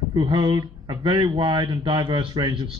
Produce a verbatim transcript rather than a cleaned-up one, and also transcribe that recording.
Who hold a very wide and diverse range of